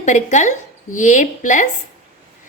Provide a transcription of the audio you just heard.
பெருக்கல் ஏ பிளஸ்.